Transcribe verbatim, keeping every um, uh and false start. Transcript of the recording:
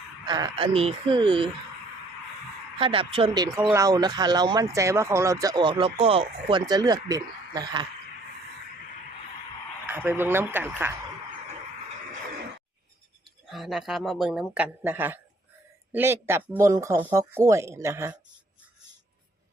อ่าอันนี้คือ ถ้าดับชนเด่นของเรานะคะ เรามั่นใจว่าของเราจะออกเราก็ควรจะเลือกเด่นนะคะ อ่าไปเบิ่งน้ำกันค่ะ อ่านะคะ มาเบิ่งน้ำกันนะคะ เลขดับบนของพ่อกล้วยนะคะ